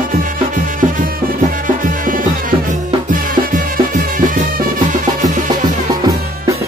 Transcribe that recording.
(no speech)